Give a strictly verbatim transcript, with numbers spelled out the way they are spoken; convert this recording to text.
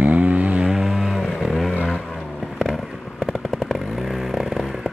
(no speech)